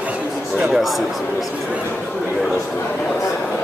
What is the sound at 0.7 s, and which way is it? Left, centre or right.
Speech, centre.